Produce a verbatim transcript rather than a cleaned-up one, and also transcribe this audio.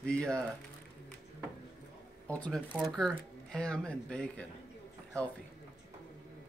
The uh, Ultimate Porker, ham and bacon. Healthy.